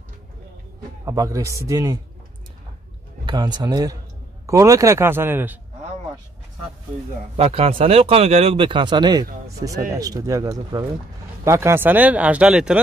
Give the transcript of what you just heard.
Обогрев сидений, кондиционер. Кор мекунад кондиционераш? Ҳамаш 100%. Ба кондиционер қамегари ё бе кондиционер? 381 ҳазор пробег. Ба кондиционер 18 литр.